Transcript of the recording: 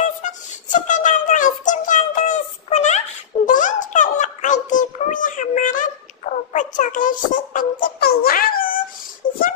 उसमें शक्कर डाल दो, आइसक्रीम डाल दो, इसको ना ब्लेंड कर लो और देखो ये हमारा cocoa chocolate shake बनके तैयार है।